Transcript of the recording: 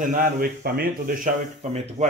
Armazenar o equipamento, deixar o equipamento guardado.